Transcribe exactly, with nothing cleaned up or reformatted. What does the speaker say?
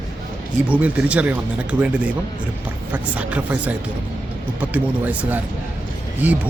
ഈ ഭൂമിയിൽ തിരിച്ചറിയണം, നിനക്ക് വേണ്ടി ദൈവം ഒരു പെർഫെക്റ്റ് സാക്രിഫൈസ് ആയി തീർന്നു. മുപ്പത്തിമൂന്ന് വയസ്സുകാരൻ ഈ ഭൂമി.